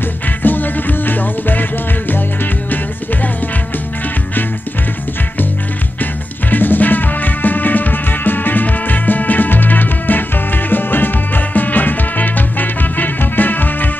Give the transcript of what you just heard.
C'est mon oiseau bleu dans mon bel jardin, il n'y a rien de mieux au-dessus des terriens.